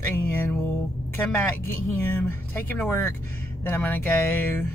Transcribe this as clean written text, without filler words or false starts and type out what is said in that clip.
And we'll come back, get him, take him to work. Then I'm going to go.